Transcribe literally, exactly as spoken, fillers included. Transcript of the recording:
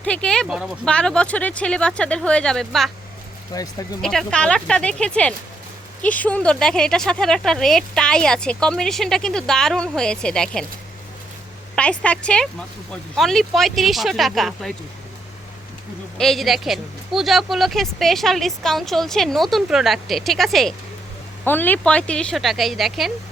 থেকে বারো বছর। বারো বছরের ছেলে বাচ্চাদের হয়ে যাবে। বাহ! প্রাইস থাকবে এটার কালারটা দেখেছেন কি সুন্দর? দেখেন, এটার সাথে আবার একটা রেড টাই আছে, কম্বিনেশনটা কিন্তু দারুণ হয়েছে। দেখেন, প্রাইস থাকছে মাত্র পঁয়ত্রিশ। অনলি পঁয়ত্রিশশো টাকা। এই যে দেখেন, পূজা উপলক্ষে স্পেশাল ডিসকাউন্ট চলছে নতুন প্রোডাক্টে, ঠিক আছে? অনলি পঁয়ত্রিশশো টাকা। এই যে দেখেন।